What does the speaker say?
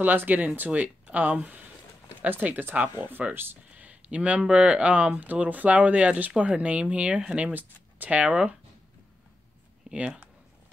So let's get into it. Let's take the top off first. You remember the little flower there? I just put her name here. Her name is Tara. Yeah.